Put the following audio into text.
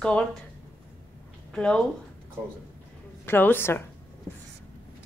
Called Closer. Closer.